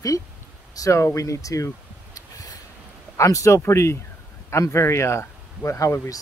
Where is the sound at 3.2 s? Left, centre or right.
Left.